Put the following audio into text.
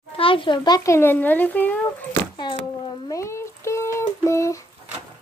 Guys, we're back in another video, and we're making this.